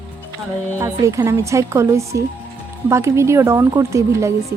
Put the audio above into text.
তারপরে এখানে আমি ছাইক লইছি, বাকি ভিডিওটা অন করতেই ভুল গেছি।